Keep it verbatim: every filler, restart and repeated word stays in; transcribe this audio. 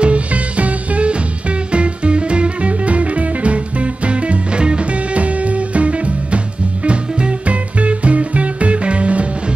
(no speech)